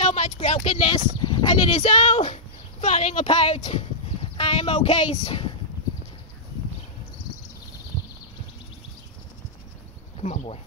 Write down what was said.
So much brokenness, and it is all falling apart. I'm okay. Come on, boy.